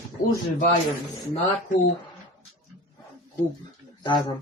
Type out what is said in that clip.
Używając znaku kup.